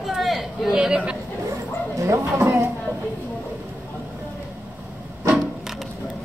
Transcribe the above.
4本目。